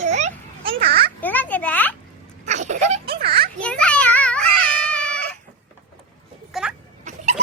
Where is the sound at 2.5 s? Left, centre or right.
Right.